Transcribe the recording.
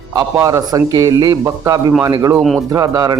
ಅಪಾರ ಸಂಖ್ಯೆಯಲ್ಲಿ ಭಕ್ತಾಭಿಮಾನಿಗಳು ಮುದ್ರಾಧಾರಣೆ.